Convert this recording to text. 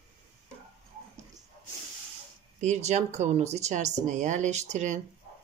Bir cam kavanoz içerisine yerleştirin.